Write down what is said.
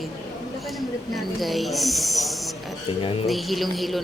Yan guys. At Tingnan mo. nahihilong-hilo.